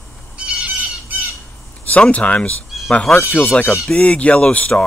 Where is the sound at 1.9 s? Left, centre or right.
Left.